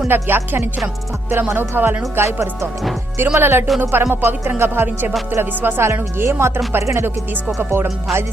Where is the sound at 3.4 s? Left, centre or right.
Right.